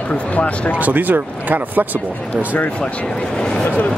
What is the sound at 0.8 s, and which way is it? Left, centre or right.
Speech, right.